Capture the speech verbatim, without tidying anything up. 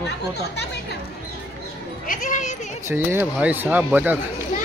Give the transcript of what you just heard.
अच्छा ये है भाई साहब बतख।